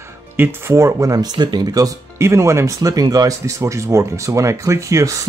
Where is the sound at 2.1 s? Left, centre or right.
Right.